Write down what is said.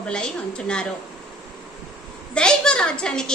ఉంటున్నారు. దైవ రాజ్యానికి.